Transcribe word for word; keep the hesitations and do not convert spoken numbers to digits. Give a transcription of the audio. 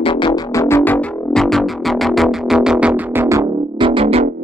(no speech)